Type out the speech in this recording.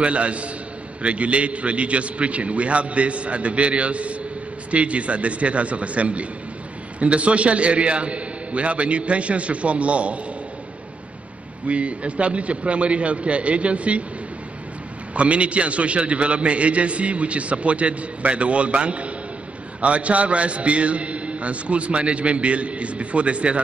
Well as regulate religious preaching. We have this at the various stages at the State House of Assembly. In the social area, we have a new pensions reform law. We established a primary healthcare agency, Community and Social Development Agency, which is supported by the World Bank. Our Child Rights Bill and Schools Management Bill is before the State House.